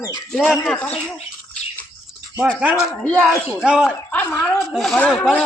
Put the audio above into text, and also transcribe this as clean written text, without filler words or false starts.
લે, બસ, અહીંયા આ સોડાવા. આ મારો ઉભા રહો, ઉભા રહો.